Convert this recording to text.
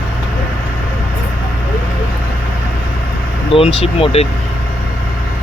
दोन शिप मोठे आहेत.